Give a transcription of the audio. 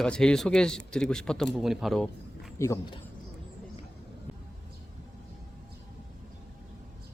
제가 제일 소개해드리고 싶었던 부분이 바로 이겁니다.